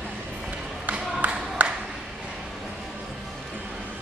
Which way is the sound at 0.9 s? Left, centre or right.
Right.